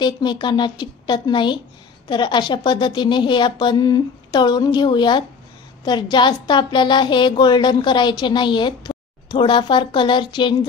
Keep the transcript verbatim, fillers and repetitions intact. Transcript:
एकमेकांना चिकटत नाही. तर अशा पद्धतीने हे आपण तळून घेऊयात. तर जास्त आपल्याला हे गोल्डन करायचे नाही आहेत, थोडाफार कलर चेंज.